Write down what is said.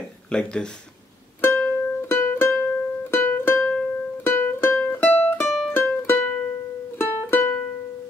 Like this.